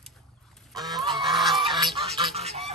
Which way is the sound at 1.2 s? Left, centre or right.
Centre.